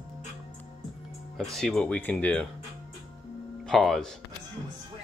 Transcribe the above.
Let's see what we can do. Pause.